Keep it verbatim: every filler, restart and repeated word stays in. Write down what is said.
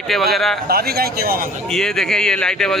वगैरह ये देखें, ये लाइटें वगैरह।